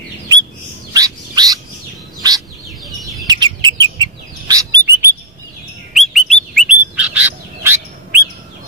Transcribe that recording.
(no speech)